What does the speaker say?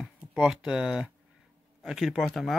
Aquele porta-malas.